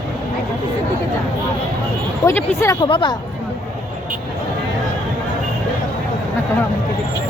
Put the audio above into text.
ওইটা পিছে রাখো বাবা।